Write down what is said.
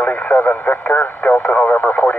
Charlie 7 Victor, Delta November 40.